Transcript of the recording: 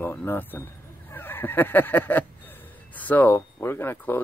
About nothing. So we're going to close.